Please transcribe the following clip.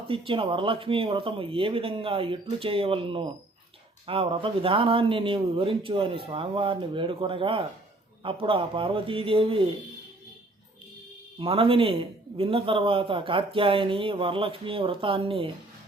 ఇచ్చిన వరలక్ష్మీ వ్రతము ఏ విధంగా ఎట్లు చేయవలనో ఆ వ్రత విధానాన్ని నీవు వివరించు అని స్వామివారిని వేడుకొనగా, అప్పుడు ఆ పార్వతీదేవి మనవిని విన్న తర్వాత కాత్యాయని వరలక్ష్మీ వ్రతాన్ని